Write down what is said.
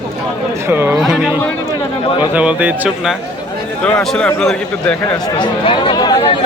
তো উনি কথা বলতে ইচ্ছুক না। তো আসলে আপনাদেরকে একটু দেখাই আস্তে আস্তে।